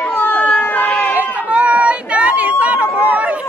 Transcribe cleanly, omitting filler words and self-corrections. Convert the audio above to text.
It's a boy! That is not a boy!